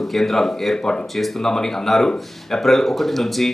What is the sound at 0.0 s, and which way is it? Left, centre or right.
Speech, centre.